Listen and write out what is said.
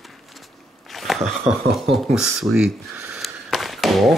Oh, sweet. Cool.